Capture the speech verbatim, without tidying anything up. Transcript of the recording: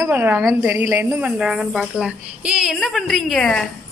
என்ன பண்ணுறாங்கன்னு தெரியல, என்ன பண்ணுறாங்கன்னு பார்க்கலாம். ஏ என்ன பண்ணுறீங்க?